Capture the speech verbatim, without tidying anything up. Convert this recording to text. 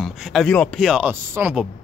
If you don't pay a, a son of a.